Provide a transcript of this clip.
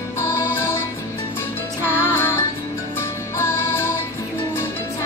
ชอ ชู